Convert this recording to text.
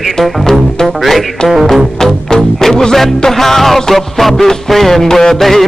It was at the house of Puppy's friend where they